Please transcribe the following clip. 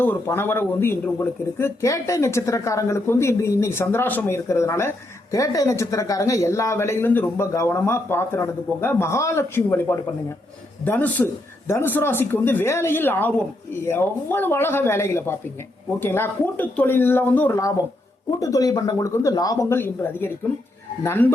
ஒரு பணவரவு வந்து இன்று உங்களுக்கு இருக்கு. கேட்டை நட்சத்திரக்காரங்களுக்கு வந்து இன்னைக்கு சந்திராசிரமம் இருக்கிறதுனால கேட்டை நட்சத்திரக்காரங்க எல்லா வேலையிலிருந்து ரொம்ப கவனமா பார்த்து நடந்துக்கோங்க. மகாலட்சுமி வழிபாடு பண்ணுங்க. தனுசு ராசிக்கு வந்து வேலையில் ஆர்வம், எவ்வளவு அழகா வேலைகளை பார்ப்பீங்க. ஓகேங்களா? கூட்டு தொழிலில் வந்து ஒரு லாபம், கூட்டு தொழில் பண்றவங்களுக்கு வந்து லாபங்கள் இன்று அதிகரிக்கும்.